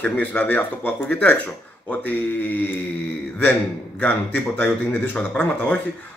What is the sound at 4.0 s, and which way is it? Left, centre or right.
Speech, left.